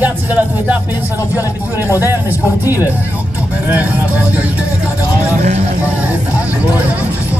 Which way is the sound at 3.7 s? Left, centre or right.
Centre.